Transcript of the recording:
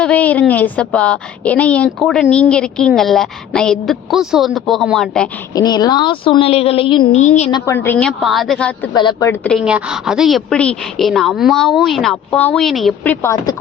கூடவே இருங்க ஏசப்பா. ஏன்னா என் கூட நீங்கள் இருக்கீங்கல்ல, நான் எதுக்கும் சோர்ந்து போக மாட்டேன். என்னை எல்லா சூழ்நிலைகளையும் நீங்கள் என்ன பண்ணுறீங்க? பாதுகாத்து பலப்படுத்துறீங்க. அதுவும் எப்படி என் அம்மாவும் என் அப்பாவும் என்னை எப்படி பார்த்துக்கு.